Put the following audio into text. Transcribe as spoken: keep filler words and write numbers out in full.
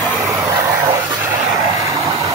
(no speech)